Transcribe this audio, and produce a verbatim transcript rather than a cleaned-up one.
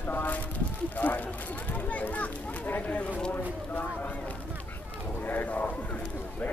Time, guidance.